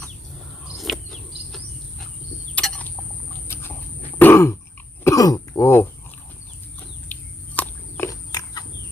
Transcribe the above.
โอ้